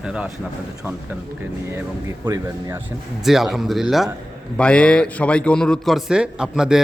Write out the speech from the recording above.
আপনারা আসেন আপনাদের সন্তানকে নিয়ে এবং কি পরিবার নিয়ে আসেন। জি আলহামদুলিল্লাহ। ভাইয়ে সবাইকে অনুরোধ করছে আপনাদের।